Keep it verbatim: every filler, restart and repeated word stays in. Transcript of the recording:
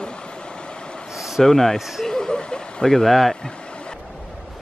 So nice. Look at that.